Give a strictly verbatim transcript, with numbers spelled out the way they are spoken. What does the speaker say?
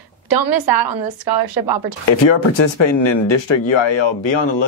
Don't miss out on this scholarship opportunity. If you are participating in District U I L, be on the lookout.